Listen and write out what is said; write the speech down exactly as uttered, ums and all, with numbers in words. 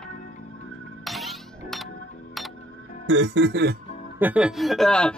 Uh,